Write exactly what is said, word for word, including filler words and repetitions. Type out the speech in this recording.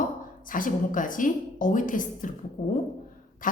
사십오 분까지 어휘 테스트를 보고.